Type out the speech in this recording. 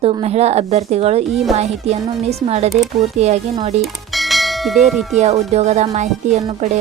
ಮಹಿಳಾ ಅಭ್ಯರ್ಥಿಗಳು ಈ ಮಾಹಿತಿಯನ್ನು ಮಿಸ್ ಮಾಡದೆ ಪೂರ್ತಿಯಾಗಿ ನೋಡಿ. ಇದೇ ರೀತಿಯ ಉದ್ಯೋಗದ ಮಾಹಿತಿಯನ್ನು ಪಡೆಯಲು.